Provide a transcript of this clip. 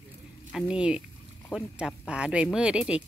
อันนี้คนจับปลาด้วยมือได้เด็ก